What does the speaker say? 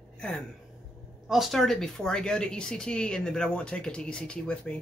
I'll start it before I go to ECT, and then but I won't take it to ECT with me.